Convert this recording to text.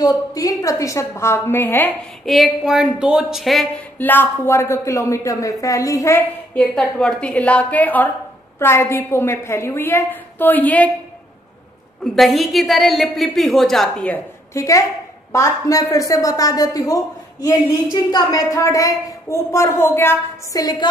जो 3% भाग में है, 1.26 लाख वर्ग किलोमीटर में फैली है। ये तटवर्ती इलाके और प्रायद्वीपों में फैली हुई है। तो ये दही की तरह लिपलिपी हो जाती है। ठीक है, बात मैं फिर से बता देती हूँ, ये लीचिंग का मेथड है। ऊपर हो गया सिलिका।